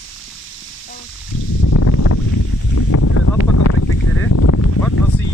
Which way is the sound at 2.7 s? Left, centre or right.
Left.